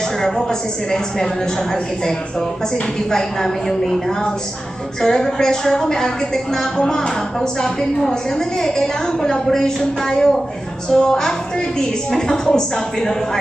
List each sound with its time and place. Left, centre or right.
0.2 s speech: centre
5.0 s speech: centre